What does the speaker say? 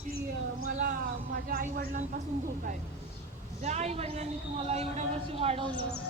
की मला माझ्या आईवडिलांपासून धोका आहे. ज्या आईवडिलांनी तुम्हाला एवढ्या वर्ष वाढवलं.